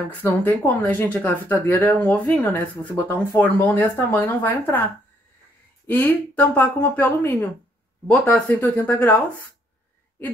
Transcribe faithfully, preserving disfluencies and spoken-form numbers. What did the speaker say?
Porque senão não tem como, né, gente? Aquela fritadeira é um ovinho, né? Se você botar um formão nesse tamanho, não vai entrar. E tampar com papel alumínio. Botar cento e oitenta graus. E